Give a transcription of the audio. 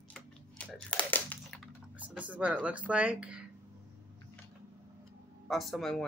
I'm gonna try it. So this is what it looks like. Also, my one.